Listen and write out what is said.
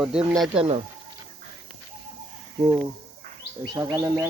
ডিম নাই কেন? কো সকালে।